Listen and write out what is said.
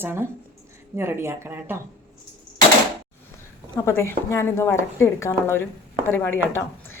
ആണ് ഇനി റെഡിയാക്കണം കേട്ടോ. അപ്പോൾ അതെ, ഞാനിത് വരട്ടിയെടുക്കാനുള്ള ഒരു പരിപാടി കേട്ടോ.